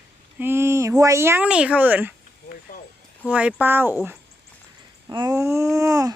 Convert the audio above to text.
นี่ห้วยอิหยังนี่เขาเอิ้น ห้วยเป้า โอ้